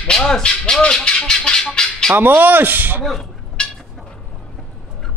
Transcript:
बस बस। खामोश।